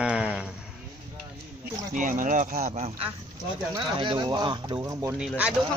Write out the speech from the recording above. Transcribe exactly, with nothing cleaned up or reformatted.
เนี่ยมันลอกคราบเอา ให้ดูอ่ะดูข้างบนนี่เลย อ่ะดูข้าง